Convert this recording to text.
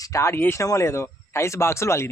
Start చేసినామో లేదో tiles బాక్సులు వాళ్ళ.